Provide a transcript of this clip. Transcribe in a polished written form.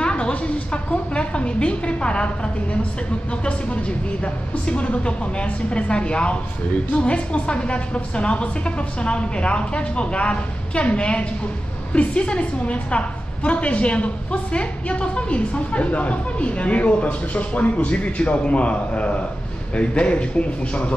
Nada, hoje a gente está completamente bem preparado para atender no teu seguro de vida, no seguro do teu comércio empresarial, no responsabilidade profissional. Você que é profissional liberal, que é advogado, que é médico, precisa nesse momento estar protegendo você e a tua família. Isso é um carinho para a tua família, né? E outras, as pessoas podem inclusive tirar alguma ideia de como funcionam as